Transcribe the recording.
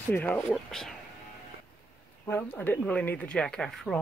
See how it works. Well, I didn't really need the jack after all.